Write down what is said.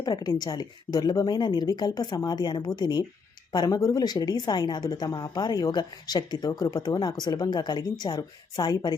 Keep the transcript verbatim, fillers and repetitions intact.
ప్రకటించాలి. దుర్లభమైన నిర్వికల్ప సమాధి అనుభూతిని పరమగురువులు షిరిడీ సాయినాథులు తమ అపార యోగ శక్తితో, కృపతో నాకు సులభంగా కలిగించారు. సాయి పరి.